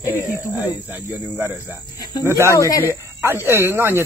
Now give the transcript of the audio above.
E bɛ k'i tugu don. Ayi sa, jɔnni ka dɔn sa. N'o tɛ a ɲɛ kelen, n k'a ɲɛ.